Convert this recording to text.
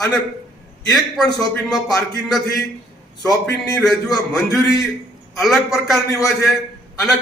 અને એક પણ શોપિંગમાં પાર્કિંગ નથી. શોપિંગની રજૂઆત મંજૂરી અલગ પ્રકારની હોય છે અને.